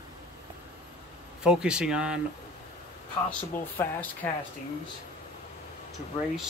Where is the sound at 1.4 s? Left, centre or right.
Centre.